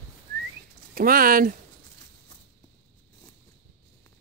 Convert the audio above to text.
Come on.